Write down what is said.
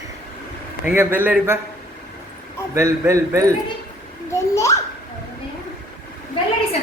எங்க பெல் அடிப்பா? Bell bell bell. Bell.